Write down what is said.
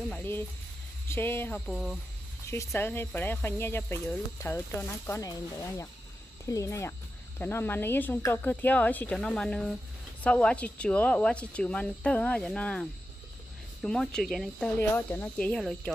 Mà đi xe họ bù xí sợ hay bỏ lại khỏi nhà cho bây giờ lúc thở cho nó có này để vậy thế lý này ạ cho nó mà nó xuống cho cơ theo chỉ cho nó mà nó sau quá chỉ chữa mà nó tơ cho nó dùng món chữ cho nó tơ liao cho nó chỉ là.